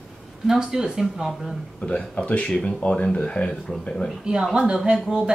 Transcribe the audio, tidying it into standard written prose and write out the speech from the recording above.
Now still the same problem. But after shaving all, then the hair has grown back, right? Yeah, once the hair grow back.